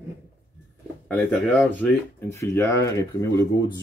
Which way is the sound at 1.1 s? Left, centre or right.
Centre.